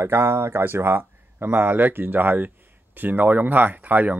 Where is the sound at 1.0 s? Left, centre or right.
Right.